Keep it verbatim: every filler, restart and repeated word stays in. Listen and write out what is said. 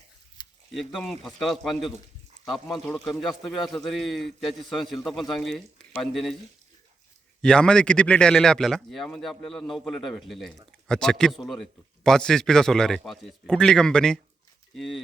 एकदम फसकालाच पाणी देतो. तापमान थोडं कमी जास्त बी असलं तरी त्याची सहनशीलता पण चांगली आहे पाणी देण्याची. यामध्ये किती प्लेट आलेल्या आहे आपल्याला? यामध्ये आपल्याला नऊ प्लेटा भेटलेल्या आहे. अच्छा, कित- सोलर येतो. पाच एच पीचा सोलर आहे. पाच एच पी. कुठली कंपनी? ही.